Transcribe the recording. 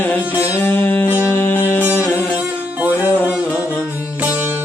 O yalancı.